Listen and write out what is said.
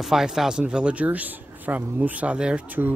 5,000 villagers from Musaler to